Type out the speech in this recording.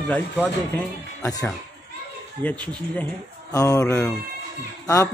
Live स्वाद देखें। अच्छा, ये अच्छी चीज़ें हैं। और आप।